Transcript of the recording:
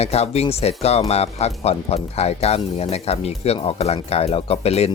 นะครับวิ่งเสร็จก็มาพักผ่อนผ่อนคลายกล้ามเนื้อนะครับ มีเครื่องออกกำลังกายเราก็ไปเล่น